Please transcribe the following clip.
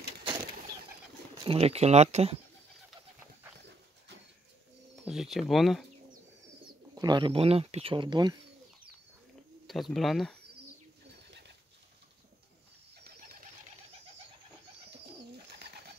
Ureche lată. Poziție bună. Culoare bună, picior bun. Uitați blană.